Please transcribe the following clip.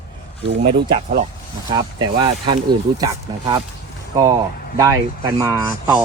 ลุงไม่รู้จักเขาหรอกนะครับ แต่ว่าท่านอื่นรู้จักนะครับ ก็ได้กันมาต่อ